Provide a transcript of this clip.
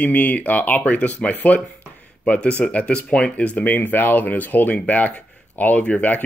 Me operate this with my foot, but this at this point is the main valve and is holding back all of your vacuum.